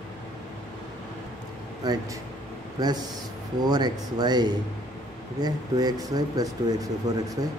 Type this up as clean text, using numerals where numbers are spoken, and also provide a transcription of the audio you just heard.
Right, plus 4xy, okay, 2xy plus 2xy, 4xy.